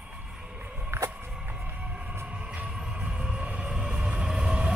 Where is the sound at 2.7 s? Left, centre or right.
Centre.